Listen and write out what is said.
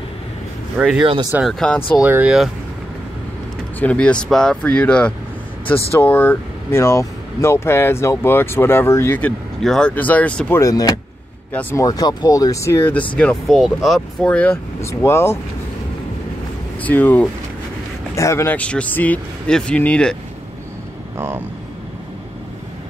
Right here on the center console area, it's going to be a spot for you to store, you know, notepads, notebooks, whatever your heart desires to put in there. Got some more cup holders here. This is going to fold up for you as well to have an extra seat if you need it.